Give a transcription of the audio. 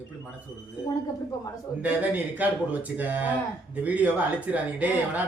எப்படி மனசு வருது? உனக்கு எப்படி இப்போ மனசு வருது? இந்த இதை நீ ரெக்கார்ட் போட்டு வச்சுக்க. இந்த வீடியோவை அழிச்சிடாதீங்க. டேய் எவனா.